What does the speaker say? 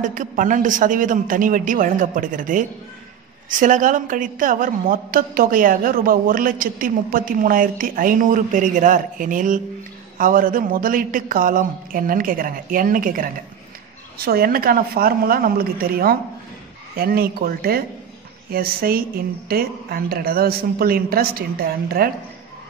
ஆண்டுக்கு 12% தனி வட்டி வழங்கப்படுகிறது. சில காலம் கழித்து அவர் மொத்த தொகையாக ரூபாய் 1,33,500 பெறுகிறார் எனில் அவரது முதலீட்டு காலம் என்னன்னு கேட்குறாங்க. என்ன கேட்குறாங்க. ஸோ என்னுக்கான ஃபார்முலா நம்மளுக்கு தெரியும். N equal to SI into 100, அதாவது simple interest into 100.